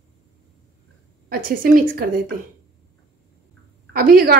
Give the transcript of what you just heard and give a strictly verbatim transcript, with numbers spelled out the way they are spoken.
अच्छे से मिक्स कर देते हैं। अभी ये गाढ़ा।